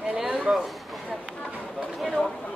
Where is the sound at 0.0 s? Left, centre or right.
Right.